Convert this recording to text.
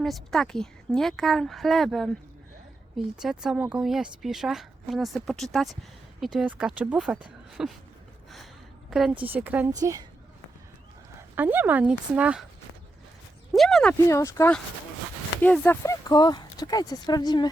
Jest ptaki. Nie karm chlebem. Widzicie, co mogą jeść, pisze. Można sobie poczytać. I tu jest kaczy bufet. Kręci się, kręci. A nie ma nic na... Nie ma na pieniążka. Jest za friko. Czekajcie, sprawdzimy.